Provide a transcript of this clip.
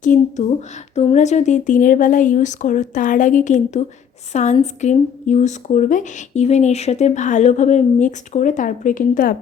কিন্তু তোমরা যদি দিনের বেলা ইউজ করো, তার আগে কিন্তু সানস্ক্রিন ইউজ করবে। ইভেন এর সাথে ভালোভাবে মিক্সড করে তারপরে কিন্তু।